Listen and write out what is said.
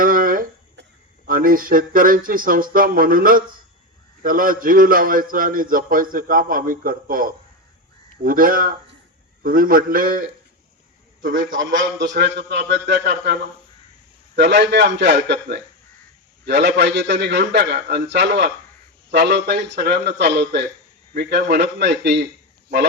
आहे आणि शेतकऱ्यांची संस्था म्हणूनच त्याला जीव लावायचं आणि जपायचं काम आम्ही करतो आहोत. उद्या तुम्ही म्हटले तुम्ही थांबा आणि दुसऱ्याच्या ताब्यात द्या कारखाना, त्यालाही काही आमची हरकत नाही. ज्याला पाहिजे त्यांनी घेऊन टाका आणि चालवा. चालवता येईल, सगळ्यांना चालवता येईल. मी काय म्हणत नाही की मला.